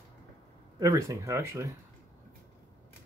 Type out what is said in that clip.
Everything, actually.